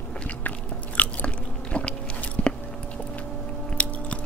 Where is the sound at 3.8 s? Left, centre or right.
Left.